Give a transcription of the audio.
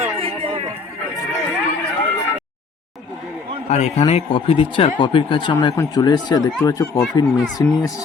আর এখানে কফি দিচ্ছে, আর কফির কাছে আমরা এখন চলে এসেছি। আর দেখতে পাচ্ছ কফির মেশিন নিয়ে এসেছে।